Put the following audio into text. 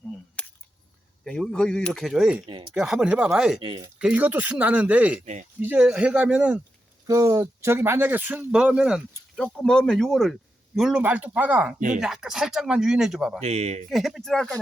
그냥 이거 이렇게 해줘. 예. 그냥 한번 해봐봐. 예, 예. 이것도 순 나는데 예. 이제 해가면은 그 저기 만약에 순 먹으면은 조금 먹으면 이거를 율로 말뚝 박아. 이걸 약간 살짝만 유인해 줘 봐봐. 예, 예. 그 햇빛 들어갈 거 아니야.